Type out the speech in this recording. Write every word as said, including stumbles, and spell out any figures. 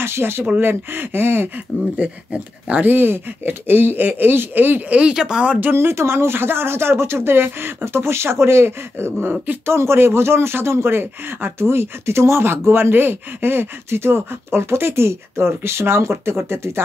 হাসি হাসি বললেন, হ্যাঁ আরে এই এই এই এইটা পাওয়ার জন্যই তো মানুষ হাজার হাজার বছর ধরে তপস্যা করে, কীর্তন করে, ভজন সাধন করে, আর তুই তুই তো মহাভাগ্যবান রে, হ্যাঁ তুই তো অল্পতেই তুই তোর কৃষ্ণ নাম করতে করতে তুই।